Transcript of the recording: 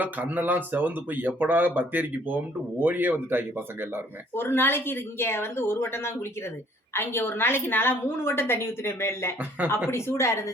கண்ணெல்லாம் செவந்து போய் எப்படா பத்தேரிக்கு போவோம்ட்டு ஓடியே வந்துட்டாங்க பசங்க எல்லாருமே. ஒரு நாளைக்கு இங்க வந்து ஒரு வட்டம் தான் குளிக்கிறது. அங்க ஒரு நாளைக்கு நாளா 3 வட்டம் தண்ணி ஊத்துனேன் மேல. அப்படி சூடா இருந்துச்சு.